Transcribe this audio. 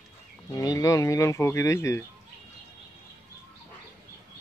মিলন মিলন ফকির হইছে।